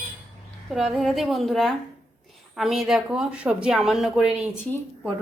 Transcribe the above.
তো রাধে রাধে বন্ধুরা, আমি দেখো সবজি আমান্য করে নিয়েছি। পটল।